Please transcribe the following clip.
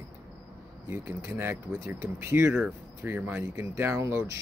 You can connect with your computer through your mind. You can download